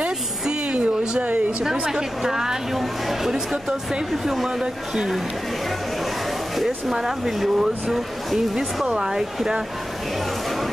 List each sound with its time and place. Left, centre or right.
0.0 s a sound: right
1.6 s a woman's voice: centre
6.6 s speech: centre
8.8 s a woman's voice: centre